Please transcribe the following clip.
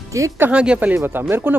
Cake कहाँ गया पहले बता मेरे को ना।